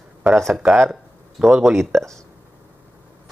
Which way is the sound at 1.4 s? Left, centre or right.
Centre.